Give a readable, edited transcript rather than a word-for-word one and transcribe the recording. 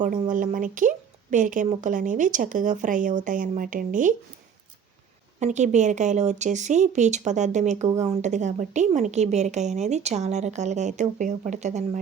వల్ల మనకి బీరకాయ ముక్కలు అనేవి చక్కగా ఫ్రై అవుతాయి అన్నమాట అండి. మనకి బీరకాయలో వచ్చేసి పీచు పదార్థం ఎక్కువగా ఉంటుంది కాబట్టి మనకి బీరకాయ అనేది చాలా రకాలుగా అయితే ఉపయోగపడుతుంది అన్నమాట.